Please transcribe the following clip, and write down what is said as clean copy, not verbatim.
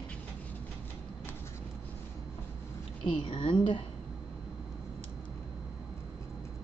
And